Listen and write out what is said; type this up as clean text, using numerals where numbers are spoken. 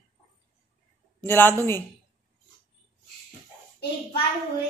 जला दूंगी। एक बार हुए।